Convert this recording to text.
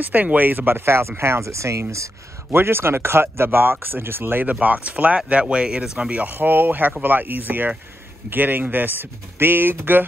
This thing weighs about 1,000 pounds, it seems. We're just gonna cut the box and just lay the box flat. That way it is gonna be a whole heck of a lot easier getting this big